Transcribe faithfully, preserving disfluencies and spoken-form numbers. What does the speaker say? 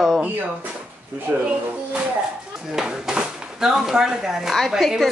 Eel. No, Carla got it. I picked it.